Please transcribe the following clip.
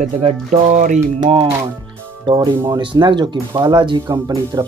Doraemon, Doraemon snack जो कि Balaji company की तरफ।